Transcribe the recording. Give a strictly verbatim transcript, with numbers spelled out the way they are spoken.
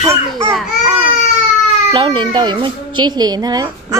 Lâu liền đâu mà chỉ liền thôi đấy.